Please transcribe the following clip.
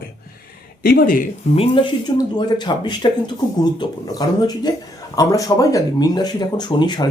এইবারে মীন রাশির জন্য 2026টা কিন্তু খুব গুরুত্বপূর্ণ। কারণ হচ্ছে যে আমরা সবাই জানি মীন রাশির এখন শনি সাড়ে